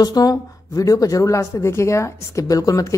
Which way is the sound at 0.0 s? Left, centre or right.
Left.